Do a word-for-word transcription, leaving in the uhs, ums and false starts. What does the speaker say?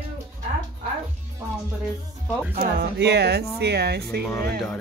I, iPhone, but it's focused. Oh, yes, yeah, I see that. Mom and daughter.